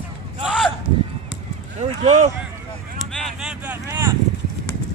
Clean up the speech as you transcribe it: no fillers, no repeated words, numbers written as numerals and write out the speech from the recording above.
Here we go. Man, man, man, man.